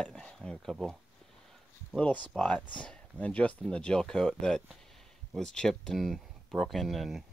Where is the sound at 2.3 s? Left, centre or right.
Centre.